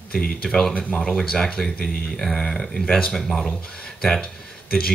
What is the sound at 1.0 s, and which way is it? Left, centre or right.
Speech, centre.